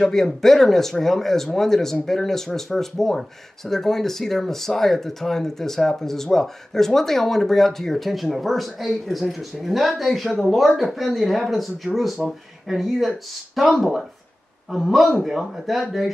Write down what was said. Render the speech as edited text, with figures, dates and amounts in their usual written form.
Shall be in bitterness for him as one that is in bitterness for his firstborn. So they're going to see their Messiah at the time that this happens as well. There's one thing I wanted to bring out to your attention though. Verse 8 is interesting. In that day shall the Lord defend the inhabitants of Jerusalem, and he that stumbleth among them at that day